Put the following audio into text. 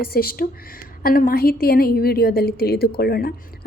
ಎಷ್ಟು ಅನ್ನೋ ಮಾಹಿತಿಯನ್ನು ಈ ವಿಡಿಯೋದಲ್ಲಿ ತಿಳಿದುಕೊಳ್ಳೋಣ.